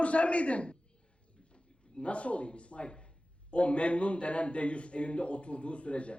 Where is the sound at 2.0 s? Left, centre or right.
Left.